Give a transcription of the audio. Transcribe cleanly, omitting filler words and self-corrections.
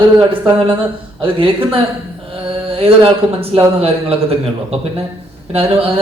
അടിസ്ഥാനമില്ലെന്ന് അത് കേൾക്കുന്ന ഏതൊരാൾക്കും മനസ്സിലാവുന്ന കാര്യങ്ങളൊക്കെ തന്നെയുള്ളൂ. അപ്പൊ പിന്നെ അതിന്.